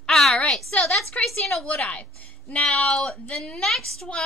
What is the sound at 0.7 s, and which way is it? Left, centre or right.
Speech, left.